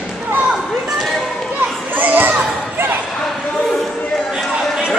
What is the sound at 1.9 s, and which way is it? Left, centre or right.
Children playing, right.